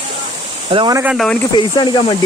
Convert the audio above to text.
അത് അവനെ കണ്ടോ, അവനിക്ക് ഫേസ് കാണിക്കാൻ വേണ്ടി.